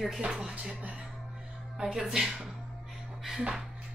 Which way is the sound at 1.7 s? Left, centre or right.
Centre.